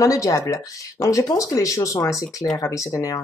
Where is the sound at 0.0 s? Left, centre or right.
Left.